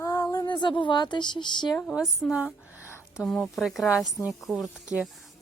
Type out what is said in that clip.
Але не забувати, що ще весна. Тому прекрасні куртки.